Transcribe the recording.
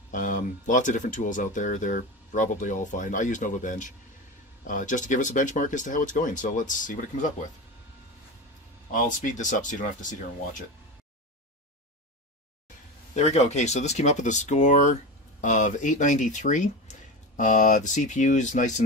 Lots of different tools out there. They're probably all fine. I use NovaBench just to give us a benchmark as to how it's going. So let's see what it comes up with. I'll speed this up so you don't have to sit here and watch it. There we go. Okay, so this came up with a score of 893. The CPU is nice